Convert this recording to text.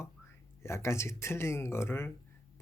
약간씩 틀린 거를.